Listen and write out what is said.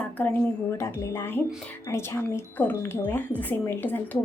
साखर आणि मी गूळ टाकलेला आहे आणि छान मिक्स करून घेऊया. जसे मेल्ट झालं.